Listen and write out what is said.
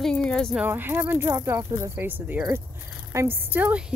Letting you guys know I haven't dropped off of the face of the earth. I'm still here.